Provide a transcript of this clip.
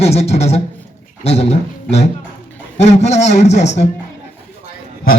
एक छोटासा. नाही जमणार? नाही. पण उखाणा हा आवडीचा असतो. हा.